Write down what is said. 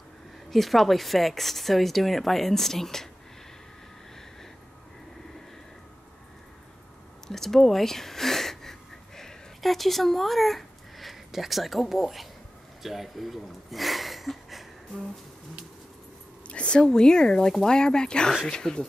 He's probably fixed, so he's doing it by instinct. It's a boy. I got you some water. Jack's like, oh boy. Jack, leave it alone. Come on. It's so weird. Like, why our backyard? Let's just put the